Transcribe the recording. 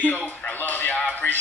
I love y'all. I appreciate.